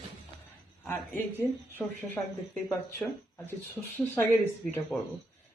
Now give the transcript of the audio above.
আর এই যে সর্ষে শাক দেখতেই পাচ্ছ, আজকে সর্ষে শাকের রেসিপিটা করব।